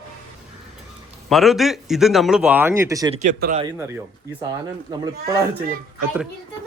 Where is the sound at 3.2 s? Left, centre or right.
Right.